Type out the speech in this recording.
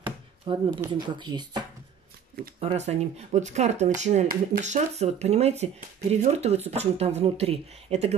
Ладно, будем как есть. Раз они... Вот карты начинали мешаться, вот понимаете, перевертываются почему-то там внутри. Это